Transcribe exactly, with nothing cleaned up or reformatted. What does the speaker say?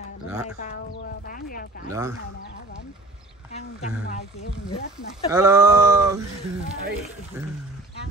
Đó. Tao bán rau cải Đó. Này nè, ở bển ăn trăm ngoài chịu mình chết mà. Hello. Ăn.